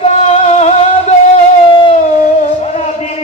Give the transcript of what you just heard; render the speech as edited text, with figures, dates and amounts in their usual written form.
কাঁদো। সারাদিন।